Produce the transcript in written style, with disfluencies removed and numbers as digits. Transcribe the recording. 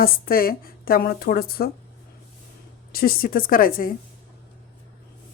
भाजतं आहे, त्यामुळं थोडंसं शिस्तीतच करायचं आहे.